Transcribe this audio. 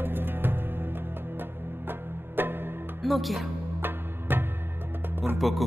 No quiero. Un poco.